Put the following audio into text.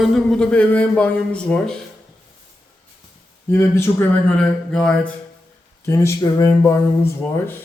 Döndüm, burada bir ebeveyn banyomuz var. Yine birçok eve göre gayet geniş bir ebeveyn banyomuz var.